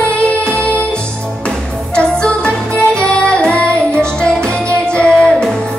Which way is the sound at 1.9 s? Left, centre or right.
Left.